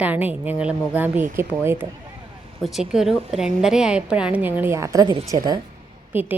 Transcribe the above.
ഞങ്ങൾ മൂകാംബികയ്ക്ക് പോയത്. ഉച്ചയ്ക്കൊരു 2:30 ആയപ്പോഴാണ് ഞങ്ങൾ യാത്ര തിരിച്ചത്. പിറ്റേ